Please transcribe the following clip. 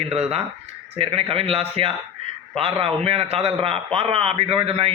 அப்படின்றது தான். ஸோ ஏற்கனவே கவின் லாஸ்லியா பாடுறா உண்மையான காதல்ரா பாடுறா அப்படின்ற மாதிரி சொன்னாங்க.